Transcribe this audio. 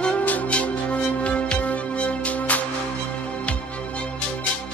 (no speech)